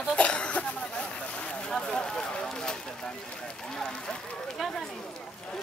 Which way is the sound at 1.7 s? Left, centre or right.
Centre.